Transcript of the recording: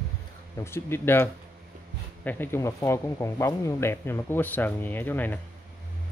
Dòng Swift Leader. Đây, nói chung là phôi cũng còn bóng nhưng đẹp, nhưng mà có vết sờn nhẹ chỗ này nè.